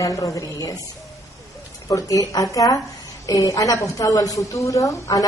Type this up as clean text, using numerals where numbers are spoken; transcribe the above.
Rodríguez, porque acá han apostado al futuro, han